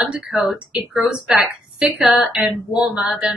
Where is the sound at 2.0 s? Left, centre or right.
Centre.